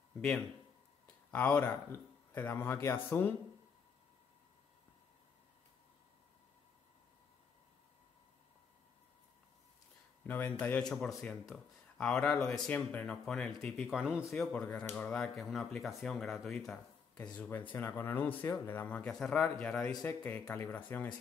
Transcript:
Bien, ahora le damos aquí a zoom. 98%. Ahora lo de siempre, nos pone el típico anuncio, porque recordad que es una aplicación gratuita que se subvenciona con anuncios. Le damos aquí a cerrar y ahora dice que calibración.